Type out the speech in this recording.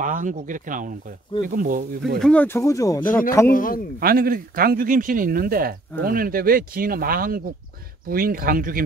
마한국 이렇게 나오는 거예요. 이건 뭐, 이건 뭐예요? 그러니까 저거죠. 내가 아니, 그래 강주 김씨는 있는데, 오는데 왜 진화 마한국 부인 강주 김.